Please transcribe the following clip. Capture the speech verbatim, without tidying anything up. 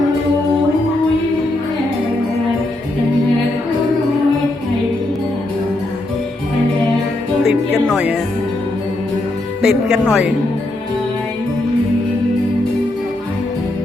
ติดกันหน่อยอะ ติดกันหน่อย